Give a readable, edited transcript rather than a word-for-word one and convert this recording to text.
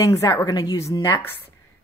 Things that we're going to use next.